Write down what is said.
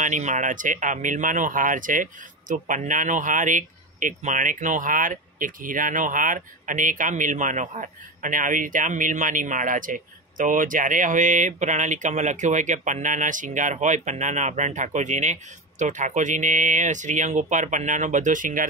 માળા છે, આ મિલમાનો હાર છે. તો પન્નાનો હાર એક, એક માણેકનો હાર, એક હીરાનો હાર અને એક આ મિલમાનો હાર, અને આવી રીતે આ મિલમાની માળા છે. તો જ્યારે હવે પ્રણાલિકામાં લખ્યું હોય કે પન્નાના શૃંગાર હોય, પન્નાના આભરણ ઠાકોરજીને, તો ઠાકોરજીને શ્રીઅંગ ઉપર પન્નાનો બધો શૃંગાર.